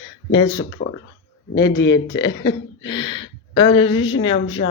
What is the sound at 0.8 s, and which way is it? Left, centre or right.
Speech, left.